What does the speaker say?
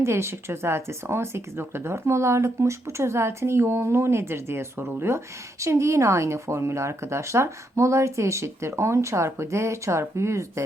Derişik çözeltisi 18,4 molarlıkmış. Bu çözeltinin yoğunluğu nedir diye soruluyor. Şimdi yine aynı formül arkadaşlar. Molarite eşittir 10 çarpı D çarpı yüzde.